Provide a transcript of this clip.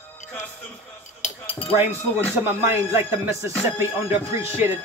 Rhymes flew into my mind like the Mississippi, underappreciated.